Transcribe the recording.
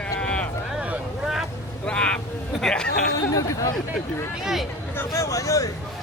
Grab. Yeah.